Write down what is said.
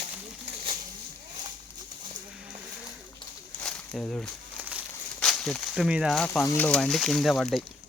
చూడు, చెట్టు మీద పండ్లు వండి కింద పడ్డాయి.